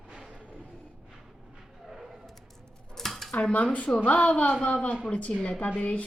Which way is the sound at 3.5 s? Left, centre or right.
Left.